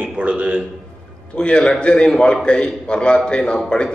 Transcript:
இப்பொழுது தூய லட்ஜரின் வாழ்க்கை வரலாற்றை நாம் படித்து